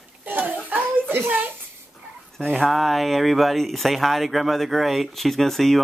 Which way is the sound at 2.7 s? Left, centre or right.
Centre.